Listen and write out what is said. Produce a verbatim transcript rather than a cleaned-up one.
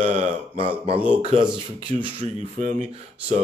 Uh, my, my little cousins from Q Street, you feel me? So.